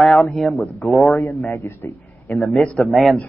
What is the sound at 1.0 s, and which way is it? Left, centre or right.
A man's voice, left.